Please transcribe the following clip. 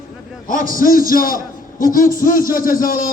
Haksızca, hukuksuzca cezalandırıldı.